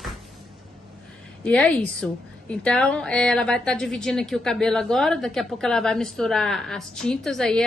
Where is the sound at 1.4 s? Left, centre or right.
Centre.